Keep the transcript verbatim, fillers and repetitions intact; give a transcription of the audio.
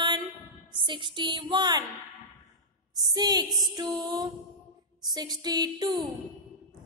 Sixty-one, six two, sixty-two.